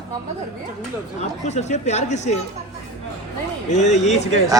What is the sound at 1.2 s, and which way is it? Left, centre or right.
Speech, left.